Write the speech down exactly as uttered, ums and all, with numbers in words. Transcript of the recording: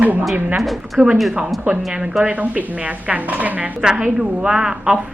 บุ๋มบิ๋มนะ คือมันอยู่สองคนไง มันก็เลยต้องปิดแมสกันใช่ไหม จะให้ดูว่าออฟ